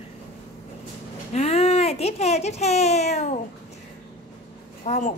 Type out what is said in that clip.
Rồi, tiếp theo, tiếp theo. Wow, một.